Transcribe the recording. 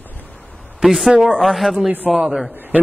before our Heavenly Father.